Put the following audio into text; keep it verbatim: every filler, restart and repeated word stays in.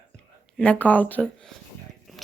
Knockout'u.